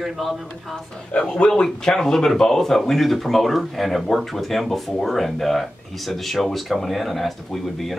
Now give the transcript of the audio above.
Your involvement with HASA? Well, we kind of a little bit of both. We knew the promoter and have worked with him before, and he said the show was coming in and asked if we would be